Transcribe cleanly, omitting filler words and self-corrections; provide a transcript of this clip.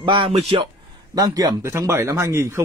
30 triệu. Đăng kiểm từ tháng 7 năm 2000.